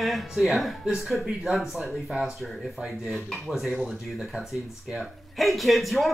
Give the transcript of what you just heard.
So yeah, this could be done slightly faster if I was able to do the cutscene skip. Hey kids, you want to